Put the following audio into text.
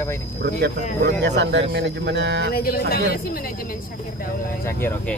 Broadcastan dari manajemennya Manajemen sih manajemen Syakir Daulay. Syakir, oke.